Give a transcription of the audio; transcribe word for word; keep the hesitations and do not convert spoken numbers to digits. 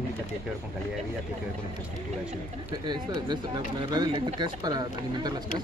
Tiene que ver con calidad de vida, tiene que ver con infraestructura de ciudad. Esta, esta, la, la red eléctrica es para alimentar las casas.